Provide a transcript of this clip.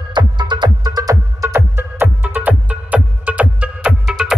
(no speech)